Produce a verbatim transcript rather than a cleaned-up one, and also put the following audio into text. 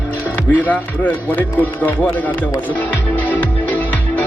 วีระเริกวณิชกุลรองผู้ว่าราชการจังหวัดสุ